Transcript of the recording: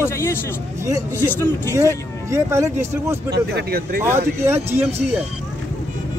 चाहिए सिस्टम ठीक चाहिए। ये पहले डिस्ट्रिक्ट हॉस्पिटल था, आज क्या है, जीएमसी है।